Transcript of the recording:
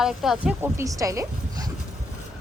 আরেকটা আছে কোটি স্টাইলে।